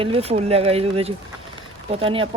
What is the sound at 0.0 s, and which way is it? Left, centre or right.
Speech, right.